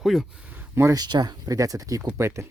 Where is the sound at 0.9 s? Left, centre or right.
Right.